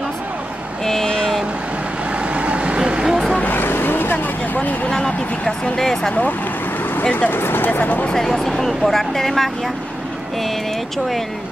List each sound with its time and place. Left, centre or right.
0.8 s vehicle: centre
2.1 s vehicle: right
3.4 s vehicle: left
4.6 s speech: left
4.9 s speech: centre
7.0 s speech: left
7.3 s speech: left
8.1 s speech: centre